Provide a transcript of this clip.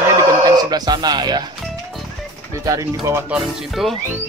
Di genteng sebelah sana ya. Dicariin di bawah toren situ.